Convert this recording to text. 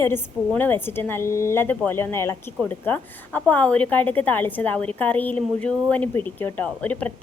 ഒരു സ്പൂണ് വെച്ചിട്ട് നല്ലതുപോലെ ഒന്ന് ഇളക്കി കൊടുക്കുക. അപ്പോൾ ആ ഒരു കടുക് താളിച്ചത് ആ ഒരു കറിയിൽ മുഴുവനും പിടിക്കും കേട്ടോ. ഒരു പ്രത്യേക